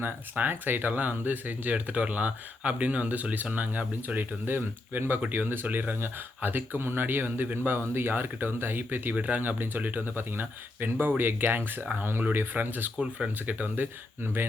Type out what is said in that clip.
Snacks ஐட்டம்லாம் வந்து செஞ்சு எடுத்துகிட்டு வரலாம் அப்படின்னு வந்து சொல்லி சொன்னாங்க அப்படின்னு சொல்லிட்டு வந்து வெண்பா குட்டி வந்து சொல்லிடுறாங்க. அதுக்கு முன்னாடியே வந்து வெண்பா வந்து யார்கிட்ட வந்து ஐப்பேத்தி விடுறாங்க அப்படின்னு சொல்லிட்டு வந்து பார்த்தீங்கன்னா, வெண்பாவுடைய கேங்ஸ் அவங்களுடைய ஃப்ரெண்ட்ஸ், ஸ்கூல் ஃப்ரெண்ட்ஸுக்கிட்ட வந்து.